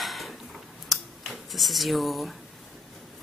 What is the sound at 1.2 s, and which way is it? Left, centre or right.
Speech, centre.